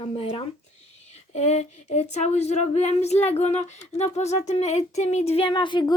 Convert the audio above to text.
Kamera. Cały zrobiłem z Lego, no poza tym tymi dwiema figurkami.